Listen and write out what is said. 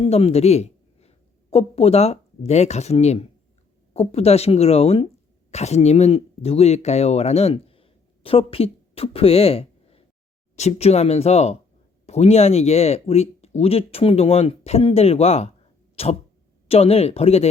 팬덤들이 꽃보다 내 가수님, 꽃보다 싱그러운 가수님은 누구일까요? 라는 트로피 투표에 집중하면서 본의 아니게 우리 우주총동원 팬들과 접전을 벌이게.